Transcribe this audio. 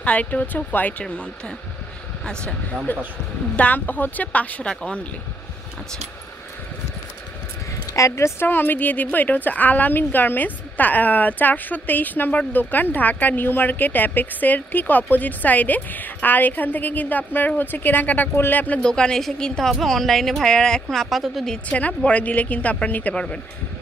আর একটা হচ্ছে হোয়াইটের মধ্যে। আচ্ছা, দাম হচ্ছে 500 টাকা অনলি। আচ্ছা, অ্যাড্রেসটাও আমি দিয়ে দিব। এটা হচ্ছে আলামিন গার্মেন্টস, 423 নম্বর দোকান, ঢাকা নিউ মার্কেট অ্যাপেক্সের ঠিক অপোজিট সাইডে। আর এখান থেকে কিন্তু আপনার হচ্ছে কেনাকাটা করলে আপনার দোকানে এসে কিনতে হবে। অনলাইনে ভাইয়ারা এখন আপাতত দিচ্ছে না, পরে দিলে কিন্তু আপনারা নিতে পারবেন।